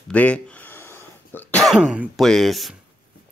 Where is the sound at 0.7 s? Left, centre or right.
Left.